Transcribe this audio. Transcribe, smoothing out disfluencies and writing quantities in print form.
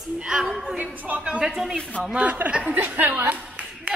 我给你戳。你在捉迷藏吗？你在玩？